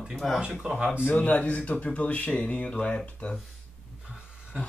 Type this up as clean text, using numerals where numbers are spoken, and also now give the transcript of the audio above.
Tem um Chico Torrado, sim. Meu nariz entupiu pelo cheirinho do Hepta.